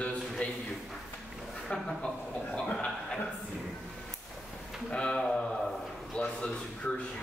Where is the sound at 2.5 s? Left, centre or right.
Centre.